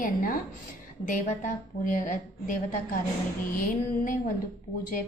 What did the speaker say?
ದೇವತಾ ಕಾರ್ಯಗಳಿಗೆ ಏನೇ ಒಂದು ಪೂಜೆ.